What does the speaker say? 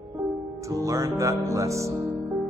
To learn that lesson.